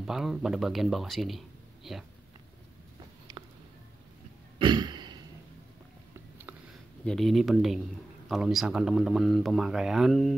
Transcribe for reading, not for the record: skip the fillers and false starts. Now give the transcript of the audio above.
Pada bagian bawah sini ya. Jadi ini penting kalau misalkan teman-teman pemakaian.